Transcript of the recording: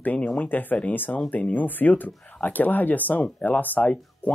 Tem nenhuma interferência, não tem nenhum filtro, aquela radiação ela sai com